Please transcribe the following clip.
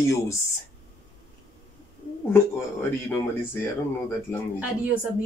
Adios. What do you normally say? I don't know that language. Adios, amigos.